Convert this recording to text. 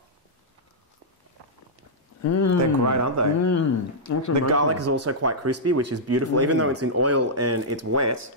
They're great, aren't they? The garlic is also quite crispy, which is beautiful. Even though it's in oil and it's wet,